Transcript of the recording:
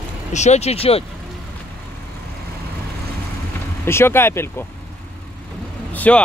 Еще чуть-чуть. Еще капельку. Все.